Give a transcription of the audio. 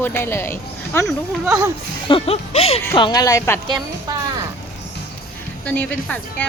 พูดได้เลย อ๋อหนูต้องพูดว่า ของอะไรปัดแก้มให้ป้า ตัวนี้เป็นปัดแก้